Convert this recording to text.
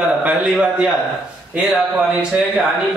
પહેલી વાત યાદ એ રાખવાની છે કે આની.